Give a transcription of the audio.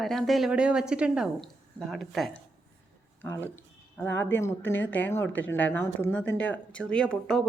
വരാന്തയിൽ എവിടെയോ വച്ചിട്ടുണ്ടാവും. ഇതാ അടുത്ത ആൾ. അതാദ്യം മുത്തിന് തേങ്ങ കൊടുത്തിട്ടുണ്ടായിരുന്നു. അവൻ തിന്നതിന്റെ ചെറിയ പൊട്ടോ.